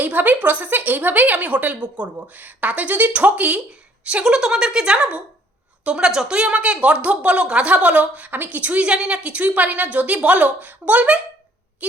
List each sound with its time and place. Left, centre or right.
0.0 s a woman's voice: right
4.2 s speech: centre